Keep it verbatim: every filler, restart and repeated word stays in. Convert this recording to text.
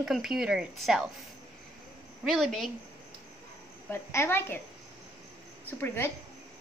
Computer itself. Really big, but I like it. Super good.